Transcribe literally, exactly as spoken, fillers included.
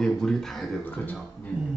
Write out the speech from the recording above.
물이 닿아야 되거든요. 그렇죠. 네.